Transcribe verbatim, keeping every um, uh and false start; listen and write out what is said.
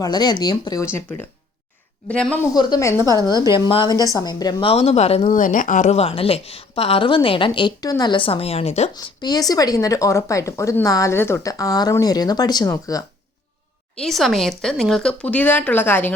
വളരെയധികം പ്രയോജനപ്പെടും. ബ്രഹ്മമുഹൂർത്തം എന്ന് പറയുന്നത് ബ്രഹ്മാവിന്റെ സമയം. ബ്രഹ്മാവെന്ന് പറയുന്നത് തന്നെ അറിവാണല്ലേ. അപ്പോൾ അറിവ് നേടാൻ ഏറ്റവും നല്ല സമയമാണിത്. P S C പഠിക്കുന്നവർ ഉറപ്പായിട്ടും ഒരു നാലര തൊട്ട് ആറ് മണി വരെ ഒന്ന് പഠിച്ചു നോക്കുക. ഈ സമയത്ത് നിങ്ങൾക്ക് പുതിയതായിട്ടുള്ള കാര്യങ്ങൾ.